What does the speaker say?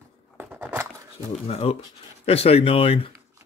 So open that up. SA9.